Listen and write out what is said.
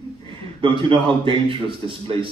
Don't you know how dangerous this place